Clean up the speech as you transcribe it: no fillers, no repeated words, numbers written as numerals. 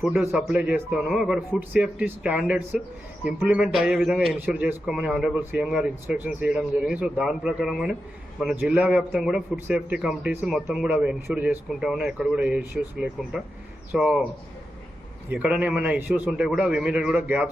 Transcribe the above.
Food supply చేస్తున్నామో అక్కడ food safety standards implement అయ్యే విధంగా ఎన్షూర్ చేసుకోమని ఆనరబుల్ సీఎం గారు ఇన్స్ట్రక్షన్స్ ఇవ్వడం జరిగింది. సో దాని ప్రకారంగానే మన జిల్లా వ్యాప్తంగా కూడా food safety committees మొత్తం కూడా అవి ఎన్షూర్ చేసుకుంటా ఉన్నాం, ఎక్కడ కూడా ఏ ఇష్యూస్ లేకుండా. సో ఎక్కడైనా ఏమైనా ఇష్యూస్ ఉంటే కూడా అవి ఇమీడియట్ కూడా గ్యాప్స్.